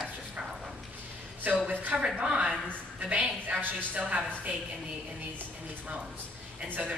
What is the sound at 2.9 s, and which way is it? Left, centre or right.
A woman's voice, right.